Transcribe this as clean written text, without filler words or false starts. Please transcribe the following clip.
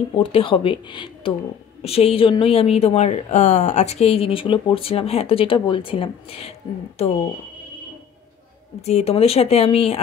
পড়তে হবে, তো সেই জন্যই আমি তোমার আজকে এই জিনিসগুলো পড়ছিলাম। হ্যাঁ, তো যেটা বলছিলাম, তো যে তোমাদের সাথে আমি।